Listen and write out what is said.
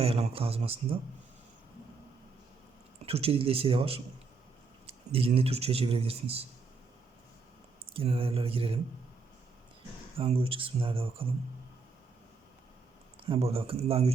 Ayarlamak lazım aslında. Türkçe dil desteği de var. Dilini Türkçe'ye çevirebilirsiniz. Genel ayarlara girelim. Language kısmı nerede bakalım. Ha, burada bakın. Language.